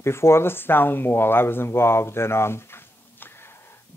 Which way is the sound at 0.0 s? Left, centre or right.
Left.